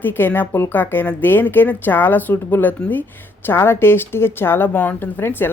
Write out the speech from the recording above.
చపాతీకైనా పుల్కాకైనా దేనికైనా చాలా సూటబుల్ అవుతుంది. చాలా టేస్టీగా చాలా బాగుంటుంది ఫ్రెండ్స్.